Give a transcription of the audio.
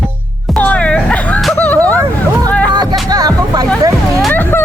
4! 4? Oh, maaga ka. Ako 5:30.